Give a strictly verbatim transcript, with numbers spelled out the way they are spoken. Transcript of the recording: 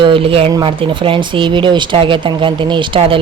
ಇಲ್ಲಿಗೆ ಎಂಡ್ ಮಾಡ್ತೀನಿ ಫ್ರೆಂಡ್ಸ್. ಈ ವಿಡಿಯೋ ಇಷ್ಟ ಆಗೈತೆ ಅನ್ಕೊಂತೀನಿ. ಇಷ್ಟ ಆದಲ್ಲಿ.